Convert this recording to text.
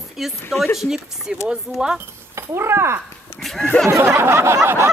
Источник всего зла. Ура!